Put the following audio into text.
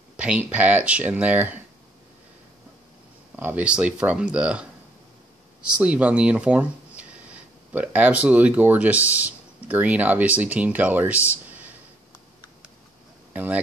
paint patch in there, obviously from the sleeve on the uniform. But absolutely gorgeous. Green, obviously team colors. And that